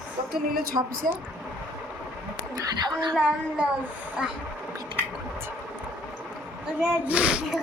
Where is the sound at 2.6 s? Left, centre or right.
Right.